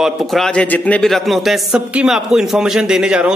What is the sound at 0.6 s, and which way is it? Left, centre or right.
Speech, left.